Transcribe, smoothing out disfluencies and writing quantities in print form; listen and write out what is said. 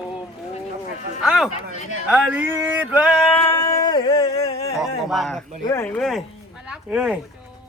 เอา อาลีดเว้ย ก็มา เว้ยเว้ย เว้ย